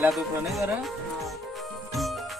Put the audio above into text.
तो ऊपर नहीं करे।